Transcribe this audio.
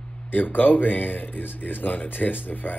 If Govan is going to testify